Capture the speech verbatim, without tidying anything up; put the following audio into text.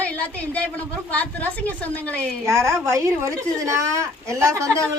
எல்லாத்தையும் என்ஜாய் பண்ண போறோம். பார்த்து ரசிங்க சொந்தங்களே. யாரா வயிறு வலிச்சதுன்னா எல்லா சொந்தங்களும்.